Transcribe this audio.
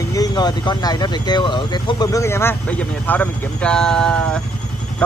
Mình nghi ngờ thì con này nó sẽ kêu ở cái thốt bơm nước anh em ha. Bây giờ mình tháo ra mình kiểm tra.